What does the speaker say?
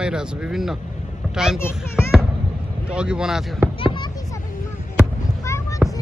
बनाइरहेको छ विभिन्न टाइमको, त्यो अघि बनाएको थियो।